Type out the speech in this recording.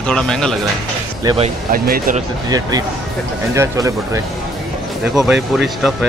थोड़ा महंगा लग रहा है। ले भाई आज मेरी तरफ से तुझे ट्रीट, एंजॉय छोले भटूरे। देखो भाई पूरी स्टफ है।